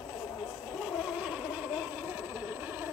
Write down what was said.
(no speech)